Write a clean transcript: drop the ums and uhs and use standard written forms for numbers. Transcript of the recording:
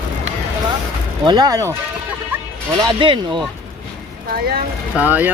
Wala, ano? Wala din, oh. Sayang. Sayang.